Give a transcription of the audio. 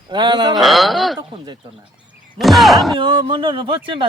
না না না। তখন যেত না। আমিও মনে হয় পশ্চিম।